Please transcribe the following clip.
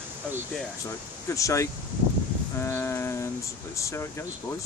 Oh dear. So, good shake, and let's see how it goes, boys.